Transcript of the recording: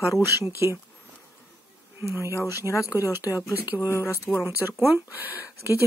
Хорошенькие. Но я уже не раз говорила, что я опрыскиваю раствором циркон с